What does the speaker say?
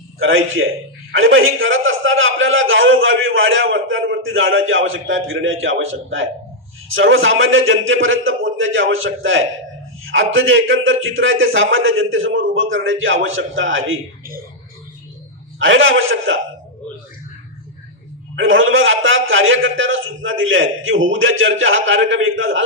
करायची आहे. आणि मग ही करत असताना आपल्याला गावोगावी, वाड्या वस्त्यांवरती जाण्याची आवश्यकता आहे, फिरण्याची आवश्यकता आहे, सर्वसामान्य जनतेपर्यंत पोहोचण्याची आवश्यकता आहे. आजचं जे एकंदर चित्र आहे ते सामान्य जनतेसमोर उभं करण्याची आवश्यकता आहे. आहे ना आवश्यकता? आणि म्हणून मग आता कार्यकर्त्यांना सूचना दिल्या आहेत की होऊ द्या चर्चा, हा कार्यक्रम एकदा झाला.